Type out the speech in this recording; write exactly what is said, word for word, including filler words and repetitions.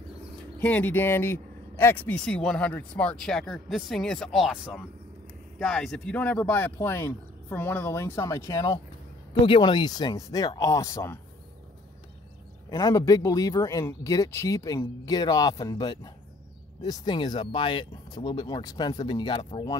Handy dandy X B C one hundred Smart Checker. This thing is awesome. Guys, if you don't ever buy a plane from one of the links on my channel, go get one of these things. They are awesome. And I'm a big believer in get it cheap and get it often, but this thing is a buy it. It's a little bit more expensive and you got it for one.